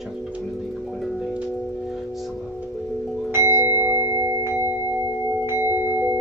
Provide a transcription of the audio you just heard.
Часу до коляди, до коляди. Слава.